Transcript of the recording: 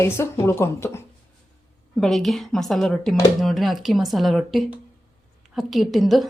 Rice ಉಳ್ಕೊಂತು. ಬೆಳಿಗ್ಗೆ ಮಸಾಲೆ ರೊಟ್ಟಿ ಮಾಡಿದ್ದು ನೋಡ್ರಿ, ಅಕ್ಕಿ ಮಸಾಲೆ ರೊಟ್ಟಿ, ಅಕ್ಕಿ ಹಿಟ್ಟಿಂದು.